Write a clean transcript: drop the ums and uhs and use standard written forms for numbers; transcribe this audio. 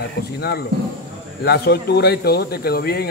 Cocinarlo. La soltura y todo te quedó bien.